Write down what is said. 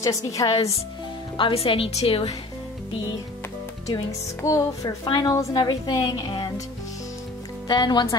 Just because obviously I need to be doing school for finals and everything, and then once